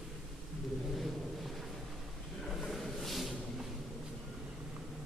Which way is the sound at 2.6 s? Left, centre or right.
Centre.